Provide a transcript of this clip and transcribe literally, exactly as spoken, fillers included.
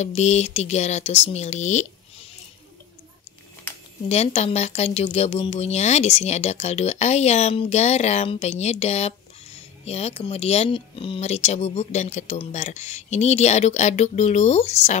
Lebih tiga ratus mililiter. Dan tambahkan juga bumbunya. Di sini ada kaldu ayam, garam, penyedap, ya, kemudian merica bubuk dan ketumbar. Ini diaduk-aduk dulu.